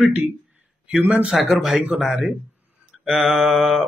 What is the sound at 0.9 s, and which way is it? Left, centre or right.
Speech, right.